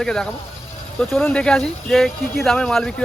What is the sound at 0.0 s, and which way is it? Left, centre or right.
Speech, centre.